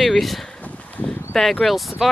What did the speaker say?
Series Bear Grylls.